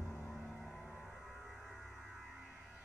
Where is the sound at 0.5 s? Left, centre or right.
Centre.